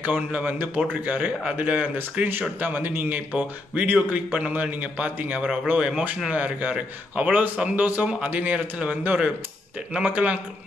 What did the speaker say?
அக்கௌண்ட்டில் வந்து போட்டிருக்காரு. அதில் அந்த ஸ்க்ரீன்ஷாட் தான் வந்து நீங்கள் இப்போது வீடியோ கிளிக் பண்ணும்போது நீங்கள் பார்த்தீங்க. அவர் அவ்வளோ எமோஷ்னலாக இருக்கார், அவ்வளோ சந்தோஷம். அதே நேரத்தில் வந்து ஒரு நமக்கெல்லாம்.